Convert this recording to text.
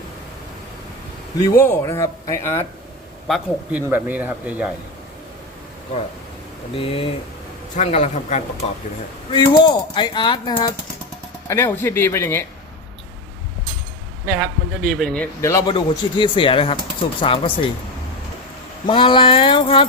รีโวนะครับไออาร์ตปลั๊ก6 pin แบบนี้นะครับ ใหญ่ๆ ก็ตอนนี้ช่างกำลังทำการประกอบอยู่นะฮะรีโวไออาร์ตนะครับ อันนี้หัวฉีดดีเป็นอย่างนี้ เนี่ยครับ มันจะดีเป็นอย่างนี้ เดี๋ยวเรามาดูหัวฉีดที่เสียนะครับ สูบ3กับ4มาแล้วครับ